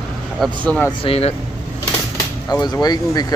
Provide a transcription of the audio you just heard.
I've still not seen it. I was waiting because